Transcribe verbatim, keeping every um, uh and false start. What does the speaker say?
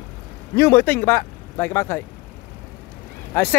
Như mới tinh các bạn. Đây các bác thấy. Đấy, xe.